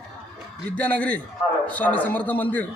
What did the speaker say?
विद्यानगरी स्वामी समर्थ मंदिर.